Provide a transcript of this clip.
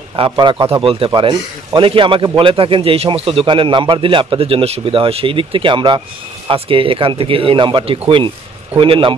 আপনারা কথা বলতে পারেন। অনেকেই আমাকে বলে থাকেন যে এই সমস্ত দোকানের নাম্বার দিলে আপনাদের জন্য সুবিধা হয়। সেই দিক থেকে আমরা আজকে এখান থেকে এই নাম্বারটি কুইনের নাম্বার।